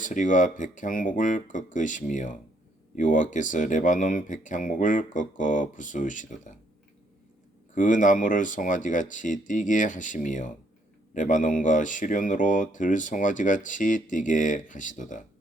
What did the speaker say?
소리가 백향목을 꺾으시며 여호와께서 레바논 백향목을 꺾어 부수시도다. 그 나무를 송아지같이 뛰게 하시며 레바논과 시룐으로 들송아지같이 뛰게 하시도다.